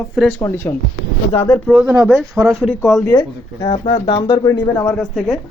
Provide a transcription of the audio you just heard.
Fresh condition. তো যাদের প্রয়োজন হবে সরাসরি কল দিয়ে আপনারা দাম দর করে নেবেন আমার কাছ থেকে।